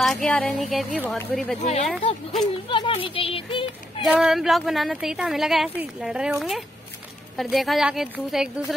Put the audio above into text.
आके और अनिकेत की बहुत बुरी बजी है। बनानी चाहिए थी। जब हमें ब्लॉग बनाना चाहिए था, हमें लगा ऐसे ही लड़ रहे होंगे, पर देखा जाके एक दूसरे।